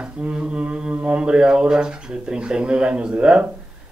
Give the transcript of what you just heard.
Un hombre ahora de 39 años de edad.